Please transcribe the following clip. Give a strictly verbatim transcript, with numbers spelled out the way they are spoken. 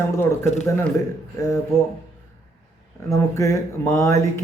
നമ്മുടെ തുടക്കത്തിൽ തന്നെ ഉണ്ട്. ഇപ്പോൾ നമുക്ക് മാലിക്.